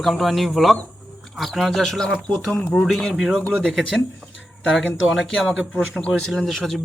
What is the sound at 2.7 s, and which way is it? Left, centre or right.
Speech, centre.